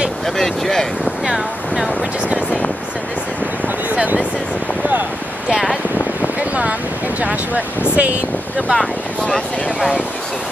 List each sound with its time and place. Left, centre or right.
0.4 s speech: centre
1.2 s speech: centre
3.6 s a sound: right
5.5 s speech: centre
7.2 s speech: right
8.7 s speech: centre